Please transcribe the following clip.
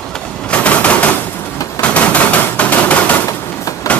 (no speech)